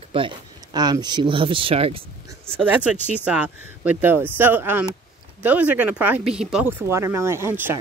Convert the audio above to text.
But she loves sharks. So that's what she saw with those. So those are going to probably be both watermelon and shark.